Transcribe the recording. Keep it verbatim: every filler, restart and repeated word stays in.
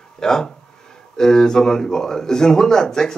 Ja, äh, sondern überall. Es sind hundertsechs.